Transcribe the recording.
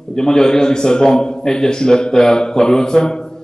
Hogy a Magyar Élelmiszerbank Egyesülettel karöltve.